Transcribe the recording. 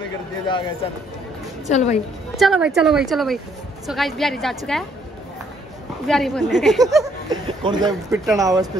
कर दिया जाएगा, चल। चलो भाई, चलो भाई, चलो भाई, चलो भाई। सो गाइस, बिहारी जा चुका है, बिहारी बोल रहे हैं। कौन सा पिटन आवाज।